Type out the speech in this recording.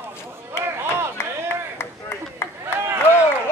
Come on, man. No.